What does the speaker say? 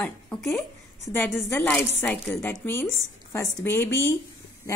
Okay, so that is the life cycle. That means first baby,